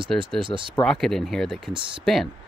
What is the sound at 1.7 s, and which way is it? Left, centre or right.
Speech, centre.